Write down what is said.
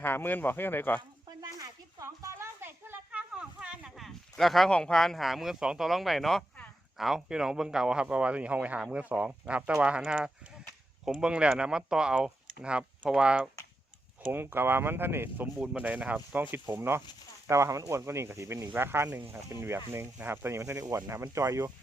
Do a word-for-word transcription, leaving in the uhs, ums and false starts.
หาหมื่นบอกเฮ้ยอะไรก่อน เพิ่นว่าหาสิบสองต่อรองได้คือราคาห้องพันนะคะ ราคาห้องพานหาหมื่นสองต่อรองได้เนาะ ค่ะ เอาพี่น้องเบิ่งเก่าครับว่าตัวนี้ห้องไปหาหมื่นสองนะครับ แต่ว่าหันห้าผมเบิ่งแล้วนะมาต่อเอานะครับ เพราะว่าผมกะว่ามันท่านนี่สมบูรณ์บันไดนะครับ ต้องคิดผมเนาะแต่ว่ามันอ้วนก็นี่ก็สิเป็นอีกราคาหนึ่งครับเป็นแบบหนึ่งนะครับแต่นี่มันท่านได้อ้วนนะครับมันจอยอยู่